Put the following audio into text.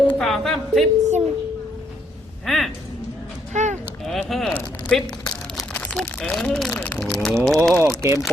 2 3 10 5 5 เออ 10 เออ โอ้เกม